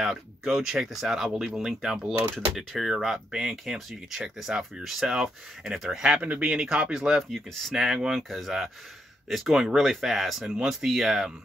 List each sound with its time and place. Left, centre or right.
0.0 s speech: centre
7.2 s speech: centre
7.7 s speech: centre